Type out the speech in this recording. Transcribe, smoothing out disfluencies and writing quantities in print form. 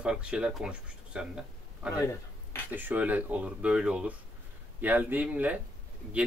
Farklı şeyler konuşmuştuk seninle. Hani Aynen. işte şöyle olur, böyle olur. Geldiğimle.